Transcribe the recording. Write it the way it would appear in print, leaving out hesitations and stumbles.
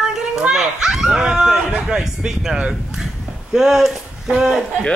I'm getting wet. Perfect. You look great. Speak now. Good, good.